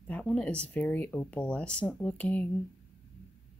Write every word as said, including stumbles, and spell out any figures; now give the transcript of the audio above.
That one is very opalescent looking.